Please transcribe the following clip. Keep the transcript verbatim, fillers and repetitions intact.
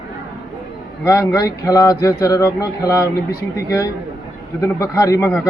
Nga ngai khela je cherai rok no khela ni bisingtwi khe jodi bwkha ri mankha.